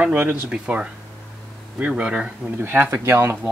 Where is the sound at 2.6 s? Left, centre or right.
Right.